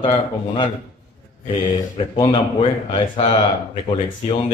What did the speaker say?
Comunal respondan pues a esa recolección.